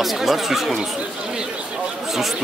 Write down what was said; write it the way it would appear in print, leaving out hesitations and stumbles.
Baskılar söz konusu. Sustu.